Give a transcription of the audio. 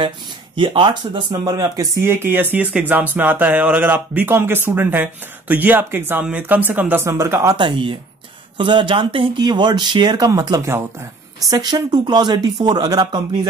ये 8 से 10 नंबर में आपके सीए के या सीएस के एग्जाम्स में आता है, और अगर आप बीकॉम के स्टूडेंट हैं तो ये आपके एग्जाम में कम से कम 10 नंबर का आता ही है। तो जरा जानते हैं कि ये वर्ड शेयर का मतलब क्या होता है। सेक्शन 2 क्लॉज 84, अगर आप कंपनीज